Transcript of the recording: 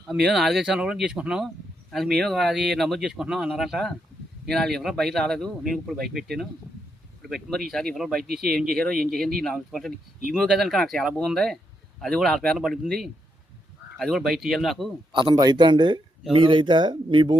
మేము 4-5 సంవత్సరాలు చేసుకుంటున్నాం, అది మేము అది నమోదు చేసుకుంటున్నాం అన్నారంట. నేను వాళ్ళు ఎవరో బయట రాలేదు, నేను ఇప్పుడు బయట పెట్టాను. ఇప్పుడు పెట్టి మరి ఈసారి ఎవరో బయట తీసి ఏం చేశారో ఏం చేసింది నాలుగు పంటది ఈమో కదంటే నాకు చాలా బాగుంది, అది కూడా వాళ్ళ పేరున పడుతుంది, అది కూడా బయట తీయాలి నాకు. అతను రైతా అండి? మీ రైతా? మీ భూమి?